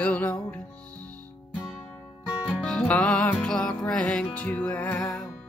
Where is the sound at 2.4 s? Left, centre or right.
Centre.